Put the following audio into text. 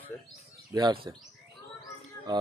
बिहार से।